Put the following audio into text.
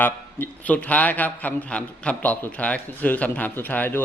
ครับสุดท้ายครับคำถามคำตอบสุดท้ายคือคำถามสุดท้ายด้วย